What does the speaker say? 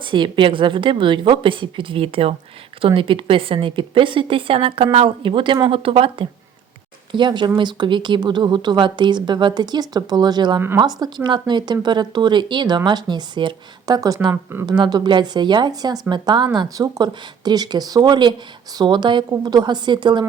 Як завжди, будуть в описі під відео. Хто не підписаний, підписуйтеся на канал і будемо готувати. Я вже в миску, в якій буду готувати і збивати тісто, положила масло кімнатної температури і домашній сир. Також нам знадобляться яйця, сметана, цукор, трішки солі, сода, яку буду гасити лимоном.